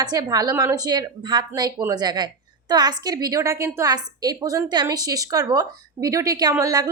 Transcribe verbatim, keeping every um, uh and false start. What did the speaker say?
আছে, ভালো মানুষের ভাত নাই কোনো জায়গায়। তো আজকের ভিডিওটা কিন্তু আজ এই পর্যন্ত আমি শেষ করব। ভিডিওটি কেমন লাগলো?